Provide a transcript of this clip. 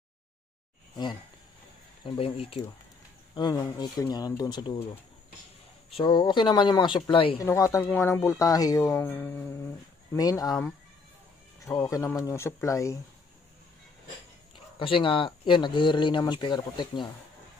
Ayan. Saan ba yung EQ? Ayun yung EQ niya, nandun sa dulo. So, okay naman yung mga supply. Sinukatan ko nga ng voltahe yung main amp. So, okay naman yung supply. Kasi nga, yun, nag-relay naman speaker protect niya.